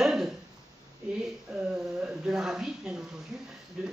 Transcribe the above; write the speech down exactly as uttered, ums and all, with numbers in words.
Inde et euh, de l'Arabie, bien entendu, de,